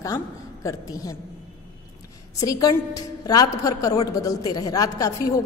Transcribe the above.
काम करती हैं। श्रीकंठ रात भर करवट बदलते रहे। रात काफी हो।